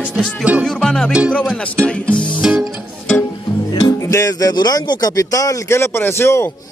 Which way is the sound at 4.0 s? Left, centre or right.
Left.